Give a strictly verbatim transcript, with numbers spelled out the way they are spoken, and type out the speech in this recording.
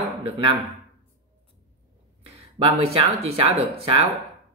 được năm. ba mươi sáu chia sáu được sáu.